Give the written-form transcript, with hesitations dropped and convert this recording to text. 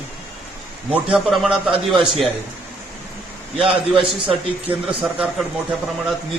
मोठ्या प्रमाणात आदिवासी आहेत. या आदिवासीसाठी केंद्र सरकारकडे मोठ्या प्रमाणात निधी.